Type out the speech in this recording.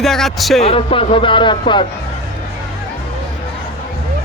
দেখাচ্ছে। আরেক পাক হবে, আর এক পাক।